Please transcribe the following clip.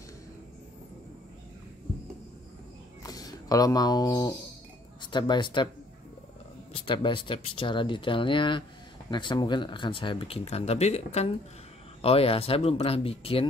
Kalau mau step by step secara detailnya, nextnya mungkin akan saya bikinkan. Tapi kan, oh ya, saya belum pernah bikin.